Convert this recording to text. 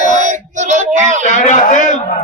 ही तयारी असेल.